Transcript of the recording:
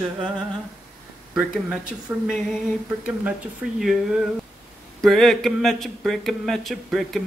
Brick and matcha for me, brick and matcha for you. Brick and matcha, brick and matcha, brick and